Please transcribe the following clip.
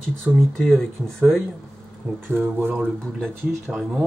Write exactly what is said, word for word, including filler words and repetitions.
Petite sommité avec une feuille, donc, euh, ou alors le bout de la tige carrément.